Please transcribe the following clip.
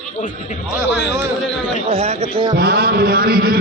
ہے کتھے آ؟ کالا میانی۔